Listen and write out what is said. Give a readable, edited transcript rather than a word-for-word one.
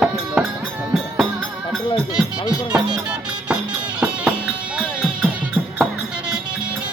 கட்டெல்லாம் இருக்குது. கல்புரம்.